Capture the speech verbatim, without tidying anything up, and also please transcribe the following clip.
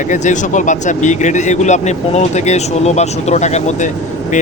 যে সকল বাচ্চা বি গ্রেডের, এগুলো আপনি পনেরো থেকে ষোলো বা সতেরো টাকার মধ্যে পেয়ে।